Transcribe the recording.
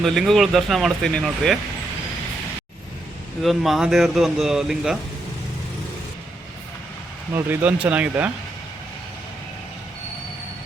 ಲಿಂಗಗಳ ದರ್ಶನ ಮಾಡಿಸ್ತೀನಿ ನೋಡ್ರಿ. ಇದೊಂದು ಮಹಾದೇವ್ರದ್ದು ಒಂದು ಲಿಂಗ ನೋಡ್ರಿ, ಇದೊಂದು ಚೆನ್ನಾಗಿದೆ.